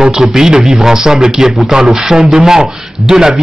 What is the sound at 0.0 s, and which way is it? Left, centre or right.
Speech, centre.